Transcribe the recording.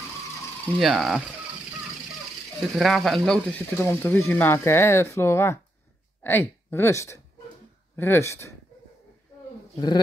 Ja. Zit Rava en Lotus zitten erom te ruzie maken, hè, Flora? Hé, rust. Rust.